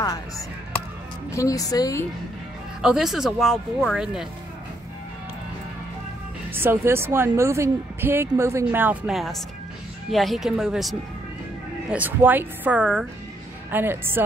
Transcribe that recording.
Eyes. Can you see? Oh, this is a wild boar, isn't it? So this one, moving pig, moving mouth mask. Yeah, he can move his, it's white fur, and it's